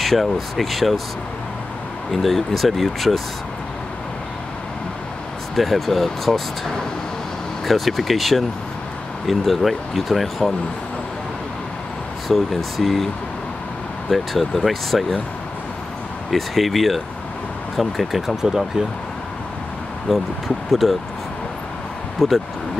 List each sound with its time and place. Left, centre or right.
0.0 s speech: centre
2.0 s speech: centre
5.6 s speech: centre
12.3 s speech: centre
14.1 s speech: centre
16.3 s speech: centre
20.1 s speech: centre
22.2 s speech: centre